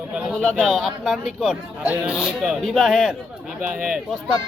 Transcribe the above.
আঙুলা দাও আপনার নিকট বিবাহের প্রস্তাব।